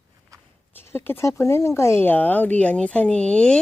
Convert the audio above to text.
즐겁게 잘 보내는 거예요. 우리 연희산이.